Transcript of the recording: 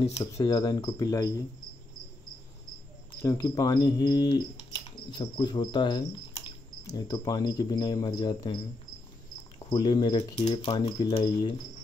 सबसे ज़्यादा इनको पिलाइए, क्योंकि पानी ही सब कुछ होता है, नहीं तो पानी के बिना ये मर जाते हैं। खुले में रखिए, पानी पिलाइए।